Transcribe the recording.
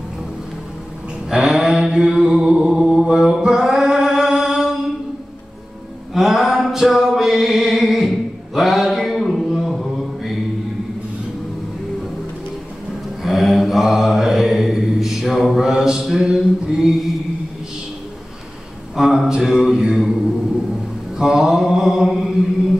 And you will bend and tell me that you love me, and I shall rest in peace until you come.